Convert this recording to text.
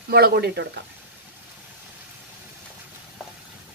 മുളക് പൊടി ഇട്ട് കൊടുക്കാം.